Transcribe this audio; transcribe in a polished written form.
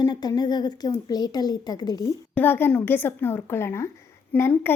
ಇದನ್ನು ತಣ್ಣಗಾಗೋದಕ್ಕೆ ಒಂದು ಪ್ಲೇಟಲ್ಲಿ ತೆಗೆದಿಡಿ. ಇವಾಗ ನುಗ್ಗೆ ಸೊಪ್ಪನ್ನ ಹುರ್ಕೊಳ್ಳೋಣ. ನನ್ನ.